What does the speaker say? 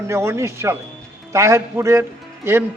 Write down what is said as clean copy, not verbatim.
19 সালে তাহেরপুরের এম.